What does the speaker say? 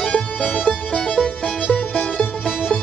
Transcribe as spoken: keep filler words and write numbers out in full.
(no speech)